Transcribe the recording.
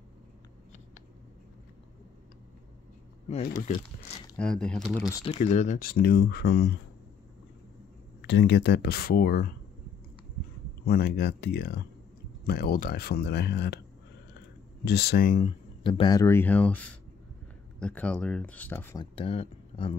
Alright, we're good. They have a little sticker there that's new from... Didn't get that before when I got the my old iPhone that I had. Just saying the battery health, the color, stuff like that.